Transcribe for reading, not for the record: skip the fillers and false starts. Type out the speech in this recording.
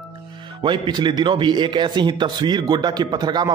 वहीं पिछले दिनों भी एक ऐसी ही तस्वीर गोड्डा के पथरगामा